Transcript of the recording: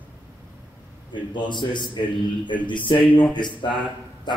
Entonces el diseño está